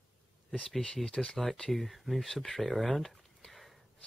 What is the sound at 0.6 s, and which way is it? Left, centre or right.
Speech, centre.